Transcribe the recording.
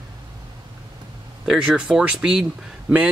There's your 4-speed manual.